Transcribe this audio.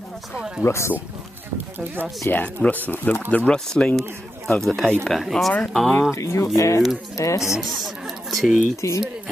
Rustle. Yeah, rustle. The rustling of the paper. It's R U S T.